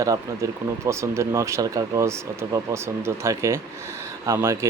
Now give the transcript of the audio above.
আপনাদের কোনো পছন্দের নকশার কাগজ অথবা পছন্দ থাকে আমাকে।